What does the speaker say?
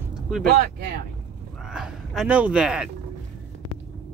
We've been Blount County. I know that.